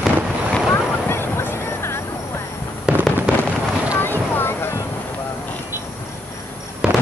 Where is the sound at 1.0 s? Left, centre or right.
Left.